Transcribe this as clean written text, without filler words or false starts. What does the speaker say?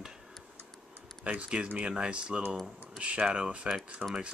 That just gives me a nice little shadow effect, so it makes